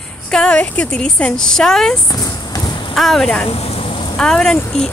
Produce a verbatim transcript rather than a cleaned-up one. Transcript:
Cada vez que utilicen llaves, abran, abran y